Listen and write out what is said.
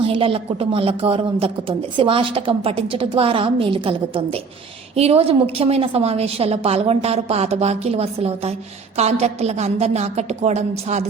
మహిళల కుటుంబంలో గౌరవం దక్కుతుంది. శివాష్టకం పఠించడం ద్వారా మేలు కలుగుతుంది. ఈ రోజు ముఖ్యమైన సమావేశాల్లో పాల్గొంటారు. పాత బాకీలు వసూలవుతాయి. కాంట్రాక్టర్లకు అందరిని ఆకట్టుకోవడం.